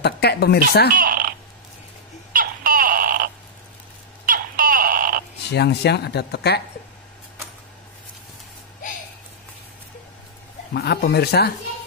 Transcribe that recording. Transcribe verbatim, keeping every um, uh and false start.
Tekek pemirsa. Siang-siang ada tekek. Maaf pemirsa.